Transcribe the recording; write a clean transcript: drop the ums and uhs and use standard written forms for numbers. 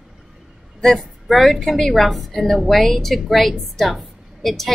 The road can be rough and the way to great stuff. It takes.